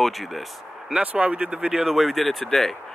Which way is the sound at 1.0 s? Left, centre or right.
Right.